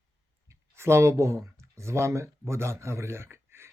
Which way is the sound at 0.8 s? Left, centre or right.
Right.